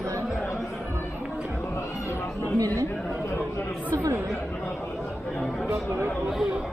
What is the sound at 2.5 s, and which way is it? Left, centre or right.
Speech, right.